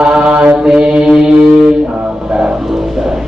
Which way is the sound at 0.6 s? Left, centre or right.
Right.